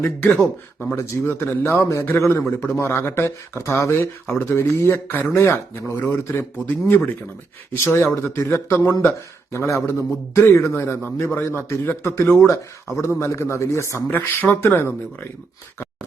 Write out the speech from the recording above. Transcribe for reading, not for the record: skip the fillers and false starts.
അനുഗ്രഹവും നമ്മുടെ ജീവിതത്തിന് എല്ലാ മേഖലകളിലും വെളിപ്പെടുമാറാകട്ടെ. കർത്താവെ, അവിടുത്തെ വലിയ കരുണയാൽ ഞങ്ങൾ ഓരോരുത്തരെയും പൊതിഞ്ഞു പിടിക്കണമേ. ഈശോയെ, അവിടുത്തെ തിരുരക്തം കൊണ്ട് ഞങ്ങളെ അവിടുന്ന് മുദ്രയിടുന്നതിനായി നന്ദി പറയുന്നു. ആ തിരുരക്തത്തിലൂടെ അവിടുന്ന് നൽകുന്ന വലിയ സംരക്ഷണത്തിനായി നന്ദി പറയുന്നു.